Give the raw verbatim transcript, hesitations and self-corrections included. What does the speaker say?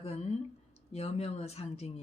은 여명의 상징이.